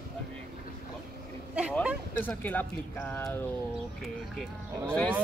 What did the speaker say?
Es aquel aplicado que ustedes.